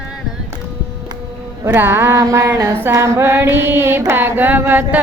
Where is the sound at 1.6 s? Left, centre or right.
Right.